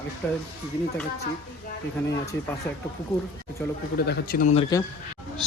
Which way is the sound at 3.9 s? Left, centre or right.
Left.